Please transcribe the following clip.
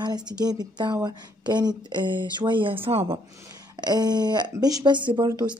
على استجابة دعوة كانت شوية صعبة. مش بس برضو.